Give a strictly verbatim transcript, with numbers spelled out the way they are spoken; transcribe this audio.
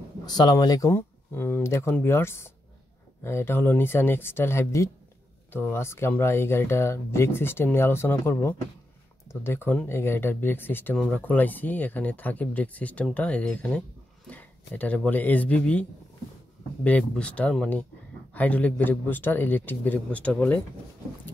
আসসালামু আলাইকুম। দেখুন ভিউয়ার্স, এটা হলো নিসান এক্সট্রেইল হাইব্রিড। তো আজকে আমরা এই গাড়িটা ব্রেক সিস্টেম নিয়ে আলোচনা করব। তো দেখুন, এই গাড়িটার ব্রেক সিস্টেম আমরা খোলাইছি, এখানে থাকে ব্রেক সিস্টেমটা, এই যে এখানে এটারে বলে SBB brake booster, মানে hydraulic brake booster, electric brake booster বলে।